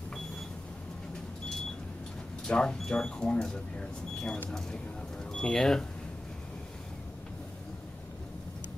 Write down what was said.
Dark, dark corners up here. The camera's not picking up very well. Yeah.